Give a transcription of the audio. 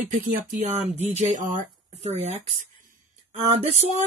Picking up the DJR 3X. This one.